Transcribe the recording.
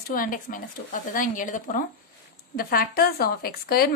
2 and x minus 2. அதை தான் இங்கே எழுத போகிறோம். The factors of x square.